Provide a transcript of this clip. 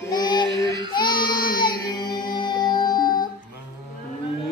To you.